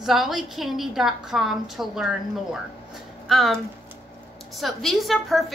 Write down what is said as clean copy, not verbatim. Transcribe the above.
Zollicandy.com to learn more. So these are perfect.